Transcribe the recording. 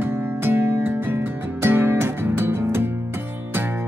(no speech)